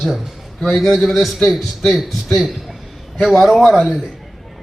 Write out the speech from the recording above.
किंवा इंग्रजीमध्ये state, state, state हे वारंवार आलेले.